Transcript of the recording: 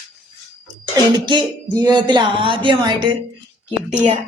എനിക്ക് ജീവിതത്തിൽ ആദ്യമായിട്ട് കിട്ടിയ.